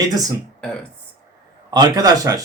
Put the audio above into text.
Maddison. Evet. Arkadaşlar.